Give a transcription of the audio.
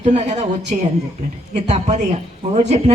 చెప్తున్నా కదా వచ్చేయి అని చెప్పిండు. ఇక తప్పదు, ఇక మొగడు చెప్పిన.